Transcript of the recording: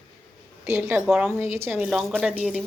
তেলটা গরম হয়ে গেছে, আমি লঙ্কাটা দিয়ে দেব।